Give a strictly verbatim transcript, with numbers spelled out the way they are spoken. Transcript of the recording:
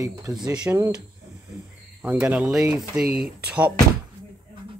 Positioned. I'm going to leave the top.